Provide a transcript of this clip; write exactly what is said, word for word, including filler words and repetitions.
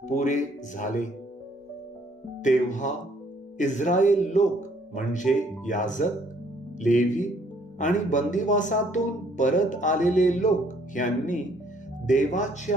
पुरे झाले. तेव्हा इस्राएल लोक म्हणजे याजक, लेवी आणि बंदिवासातून परत आलेले लोक ह्यांनी देवाच्या.